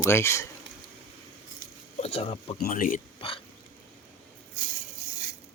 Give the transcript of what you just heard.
Guys. Masarap pag maliit pa.